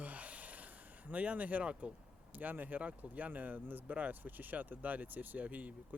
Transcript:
Ну я не Геракл. Я не Геракл, я не збираюсь вичищати далі ці всі авгієві.